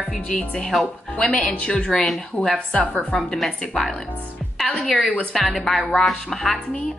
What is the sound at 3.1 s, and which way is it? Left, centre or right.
Speech, left.